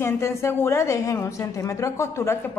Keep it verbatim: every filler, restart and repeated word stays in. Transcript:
Sienten segura, dejen un centímetro de costura que